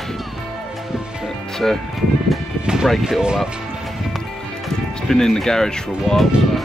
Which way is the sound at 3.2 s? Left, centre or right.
Right.